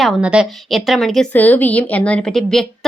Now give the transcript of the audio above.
ആവുന്നത്, എത്ര മണിക്ക് സെർവ് ചെയ്യും എന്നതിനെ പറ്റി വ്യക്തം.